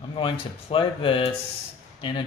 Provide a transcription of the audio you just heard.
I'm going to play this in a